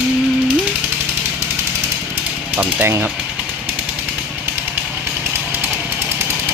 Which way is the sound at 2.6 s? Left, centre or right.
Centre.